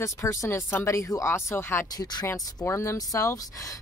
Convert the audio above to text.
This person is somebody who also had to transform themselves.